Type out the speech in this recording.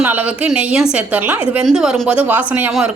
அளவுக்கு நெய்யும் சேர்த்துடலாம். இது வெந்து வரும்போது வாசனையாகவும் இருக்கும்.